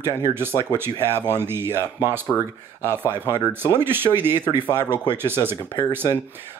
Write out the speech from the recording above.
Down here, just like what you have on the Mossberg 500. So let me just show you the A35 real quick, just as a comparison.